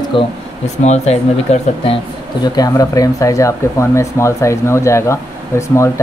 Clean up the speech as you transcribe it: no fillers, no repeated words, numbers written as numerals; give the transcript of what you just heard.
इसको small size में भी कर सकते हैं। तो जो camera frame size है आपके फ़ोन में स्मॉल साइज़ में हो जाएगा और स्मॉल।